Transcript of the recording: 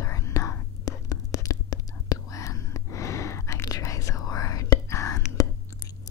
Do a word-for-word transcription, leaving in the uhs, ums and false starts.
Or not, not, not, not when I try so hard and.